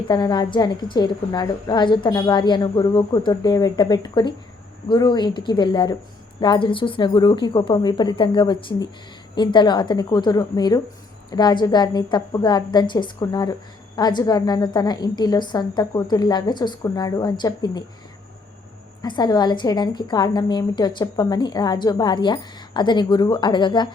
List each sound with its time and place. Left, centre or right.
0.1 s a woman's voice: centre
19.0 s a woman's voice: centre